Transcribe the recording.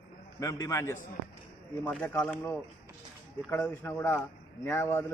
మేము డిమాండ్ చేస్తున్నాం. ఈ మధ్య కాలంలో ఎక్కడ చూసినా కూడా న్యాయవాదులు.